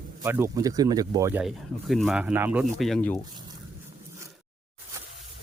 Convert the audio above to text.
ปลาดุกมันจะขึ้นมาจากบ่อใหญ่มันขึ้นมาน้ำลดมันก็ยังอยู่